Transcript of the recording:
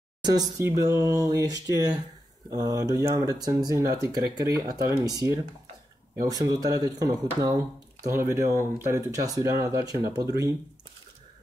Jsem slíbil ještě dodělám recenzi na ty crackery a tavený sýr. Já už jsem to tady teď ochutnal, tohle video, tady tu část videa natáčím na podruhý.